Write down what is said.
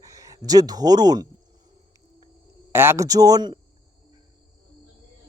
যে ধরুন একজন।